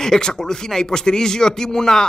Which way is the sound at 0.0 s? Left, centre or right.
Left.